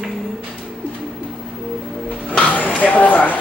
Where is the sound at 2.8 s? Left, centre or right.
Left.